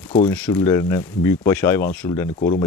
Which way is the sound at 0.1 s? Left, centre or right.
Centre.